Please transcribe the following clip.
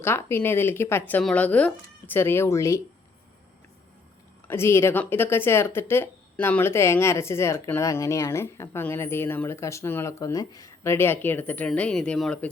പിന്നെ ഇതിലേക്ക് പച്ചമുളക്, ചെറിയ ഉള്ളി, ജീരകം ഇതൊക്കെ ചേർത്തിട്ട് നമ്മൾ തേങ്ങ അരച്ച് ചേർക്കുന്നത് അങ്ങനെയാണ്. അപ്പോൾ അങ്ങനെ ഇതേ നമ്മൾ കഷ്ണങ്ങളൊക്കെ ഒന്ന് റെഡിയാക്കി എടുത്തിട്ടുണ്ട്. ഇനി ഇതേ മുളപ്പിച്ച്.